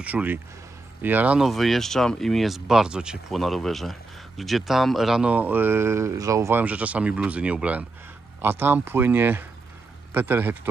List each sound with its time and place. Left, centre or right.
0.0 s speech: centre